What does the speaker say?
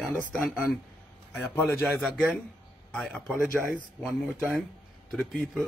Understand? And I apologize again. I apologize one more time to the people.